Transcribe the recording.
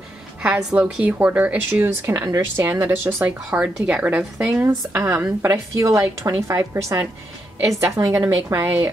Has low-key hoarder issues can understand that it's just like hard to get rid of things. But I feel like 25% is definitely going to make my